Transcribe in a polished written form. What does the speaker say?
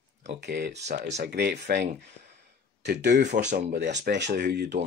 Okay, it's a great thing to do for somebody, especially who you don't